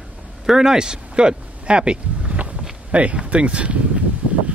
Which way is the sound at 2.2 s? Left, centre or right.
Right.